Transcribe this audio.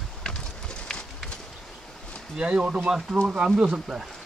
यही ऑटो मास्टरों का काम भी हो सकता है।